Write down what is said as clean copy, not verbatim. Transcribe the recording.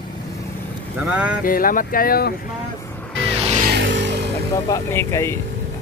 Salamat. Okay, salamat kayo. Christmas. Nagbaba mi kay.